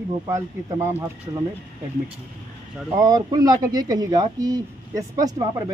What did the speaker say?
भोपाल के तमाम हॉस्पिटलों में एडमिट हैं। और कुल मिलाकर ये कहिएगा कि स्पष्ट वहाँ पर।